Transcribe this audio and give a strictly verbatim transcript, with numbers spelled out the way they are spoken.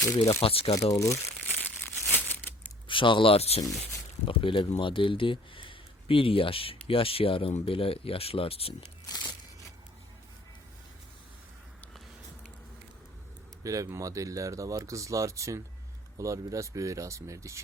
Və belə paçkada olur. Uşaqlar üçündür. Bax, belə bir modeldir. Bir yaş, yaş yarım belə yaşlar üçün. Belə bir modellər də var qızlar üçün. Onlar biraz böyük razmerdir.